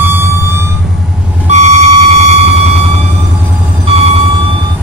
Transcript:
(no speech)